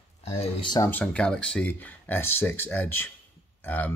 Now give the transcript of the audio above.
A Samsung Galaxy S6 Edge.